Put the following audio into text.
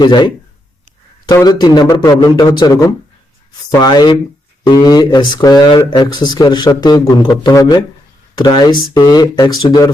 যাই। তো আমাদের 3 নম্বর প্রবলেমটা হচ্ছে এরকম, 5a square x স্কোয়ারের সাথে গুণ করতে হবে thrice a x to the.